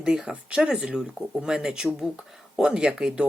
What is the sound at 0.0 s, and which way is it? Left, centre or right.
Speech, centre.